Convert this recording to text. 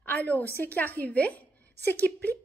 Alor, seki arive, se ki pli